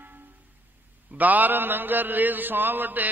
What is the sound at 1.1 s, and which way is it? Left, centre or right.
Mantra, right.